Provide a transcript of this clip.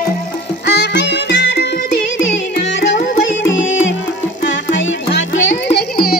आखै नारो दिदी नारो बहिनी, आखै भाग्य लेख्ने।